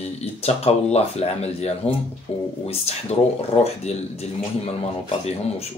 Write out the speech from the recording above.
يتقوا الله في العمل ديالهم ويستحضروا الروح ديال المهمة المنوطة بهم.